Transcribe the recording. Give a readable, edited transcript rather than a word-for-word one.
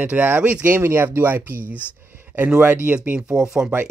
Into that, at least gaming, you have new IPs and new ideas being forefront by